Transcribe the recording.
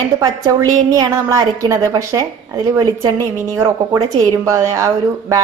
ഇത് പച്ച ഉള്ളി തന്നെയാണ് നമ്മൾ അരയ്ക്കണത്, പക്ഷേ അതിൽ വെളിച്ചെണ്ണയും വിനീഗറും ഒക്കെ കൂടെ ചേരുമ്പോൾ ആ ഒരു